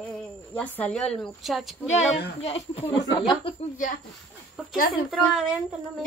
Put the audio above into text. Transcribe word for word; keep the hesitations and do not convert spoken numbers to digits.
Eh, ya salió el muchacho. Ya, ya, ya. Ya salió. Ya. ¿Por qué se entró adentro? No me